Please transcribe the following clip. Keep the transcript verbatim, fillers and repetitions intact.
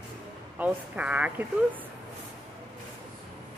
Ó os cactos.